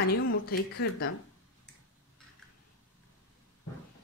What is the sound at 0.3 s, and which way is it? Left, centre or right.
Speech, left.